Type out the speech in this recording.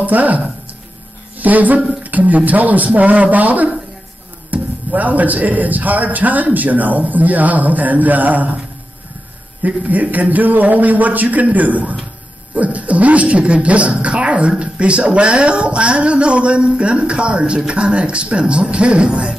That? David, can you tell us more about it? Well, it's hard times, you know. Yeah. And you can do only what you can do. But at least you could get a card. Well, I don't know, them cards are kind of expensive. Okay.